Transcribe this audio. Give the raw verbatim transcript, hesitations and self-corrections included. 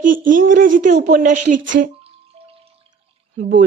ইংরেজিতে উপন্যাস লিখছে।